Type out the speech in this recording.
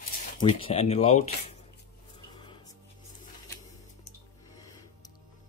With any load.